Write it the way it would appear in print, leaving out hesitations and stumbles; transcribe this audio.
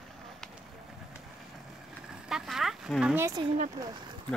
Папа, а у меня есть один вопрос. Да.